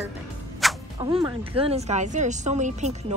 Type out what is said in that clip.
Oh my goodness, guys, there are so many pink.